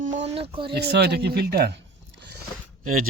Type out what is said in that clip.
মনে করে দেখছো এটা কি ফিল্টার? এই।